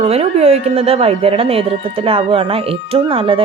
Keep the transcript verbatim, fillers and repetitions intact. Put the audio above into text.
മുഴുവൻ ഉപയോഗിക്കുന്നത് വൈദ്യരുടെ നേതൃത്വത്തിലാവുകയാണ് ഏറ്റവും നല്ലത്.